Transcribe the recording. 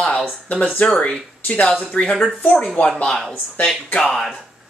Miles. The Missouri, 2,341 miles. Thank God.